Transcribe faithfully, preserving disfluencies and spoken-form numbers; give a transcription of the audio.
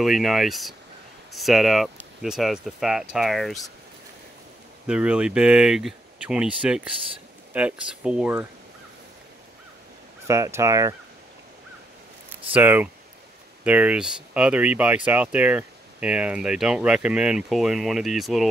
Really nice setup. This has the fat tires, the really big twenty-six X four fat tire. So there's other e-bikes out there and they don't recommend pulling one of these little